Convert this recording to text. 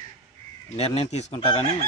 నిర్ణయం తీసుకుంటారని.